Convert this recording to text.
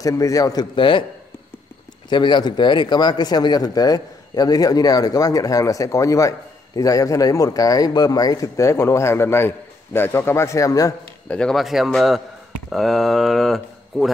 Trên video thực tế. Trên video thực tế thì các bác cứ xem video thực tế, em giới thiệu như nào để các bác nhận hàng là sẽ có như vậy. Thì giờ em sẽ lấy một cái bơm máy thực tế của lô hàng lần này để cho các bác xem nhé, để cho các bác xem cụ thể.